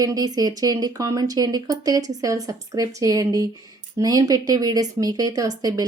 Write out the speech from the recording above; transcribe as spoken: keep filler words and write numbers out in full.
చేయండి, షేర్ చేయండి, కామెంట్ చేయండి. కొత్తగా చూసేవాళ్ళు సబ్స్క్రైబ్ చేయండి. నేను పెట్టే వీడియోస్ మీకైతే వస్తాయి. బెల్.